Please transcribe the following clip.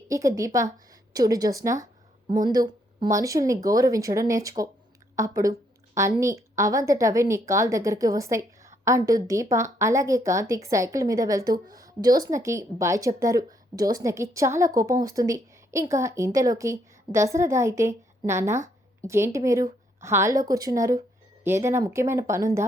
ఇక దీప, చూడు జ్యోత్స్న, ముందు మనుషుల్ని గౌరవించడం నేర్చుకో, అప్పుడు అన్నీ అవంతటవే నీ కాలు దగ్గరికి వస్తాయి అంటూ దీప అలాగే కార్తీక్ సైకిల్ మీద వెళ్తూ జ్యోత్స్నకి బాయ్ చెప్తారు. జ్యోత్స్నకి చాలా కోపం వస్తుంది. ఇంకా ఇంతలోకి దశరథ అయితే, నాన్నా ఏంటి మీరు హాల్లో కూర్చున్నారు, ఏదైనా ముఖ్యమైన పనుందా?